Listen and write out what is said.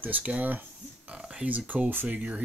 This guy, he's a cool figure.